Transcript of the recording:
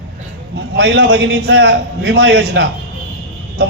महिला भगिनीचा विमा योजना. तर.